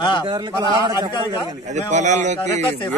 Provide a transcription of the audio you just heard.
మన అధికారిగా అది పొలాల్లోకి.